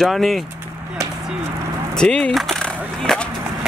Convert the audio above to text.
Johnny. Yeah, T. T?